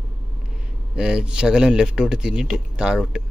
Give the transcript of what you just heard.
ശകലം ലെഫ്റ്റോട്ട് തിരിഞ്ഞിട്ട് താഴോട്ട്.